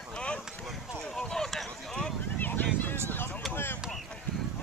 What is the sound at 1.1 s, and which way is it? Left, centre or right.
Run, centre.